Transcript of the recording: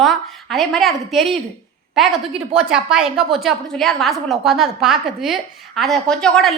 அதே மாதிரி அதுக்கு தெரியுது, பேக்கை தூக்கிட்டு போச்சு அப்பா எங்கே போச்சு அப்படின்னு சொல்லி அது வாசப்படியில் உட்காந்து அது பார்க்குது. அதை கொஞ்சம் கூட.